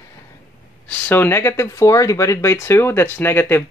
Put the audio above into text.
So negative 4 divided by 2, that's negative